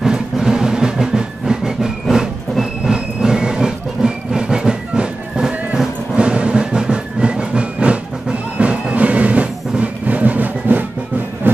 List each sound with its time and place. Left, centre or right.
0.0 s music: centre; by 11.6 s right